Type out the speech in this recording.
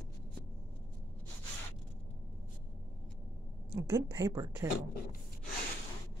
Good paper, too.